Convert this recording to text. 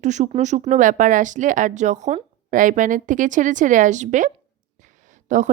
একটু শুকনো শুকনো ব্যাপার আসলে আর যখন ফ্রাই প্যানের থেকে ছেড়ে ছেড়ে আসবে তখন।